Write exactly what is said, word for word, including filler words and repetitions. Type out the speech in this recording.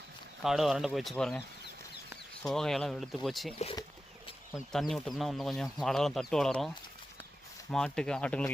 காடு வறண்டு போயிடுச்சு பாருங்கள். சோகையெல்லாம் வெளுத்து போச்சு. கொஞ்சம் தண்ணி விட்டோம்னா இன்னும் கொஞ்சம் வளரும், தட்டு வளரும். மாட்டுக்கு ஆட்டுங்களுக்கு.